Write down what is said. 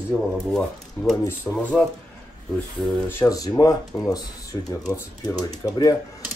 Сделана была 2 месяца назад. То есть сейчас зима, у нас сегодня 21 декабря.